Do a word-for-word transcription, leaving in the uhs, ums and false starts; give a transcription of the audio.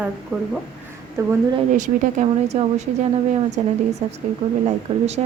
Serve করব। তো বন্ধুরা, এই রেসিপিটা কেমন হয়েছে অবশ্যই জানাবে। আমার চ্যানেলটিকে সাবস্ক্রাইব করবে, লাইক করবে, শেয়ার।